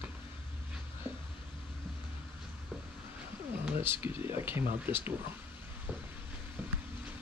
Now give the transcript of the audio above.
Let's get it. I came out this door.